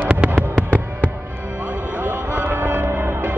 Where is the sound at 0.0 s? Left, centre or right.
Right.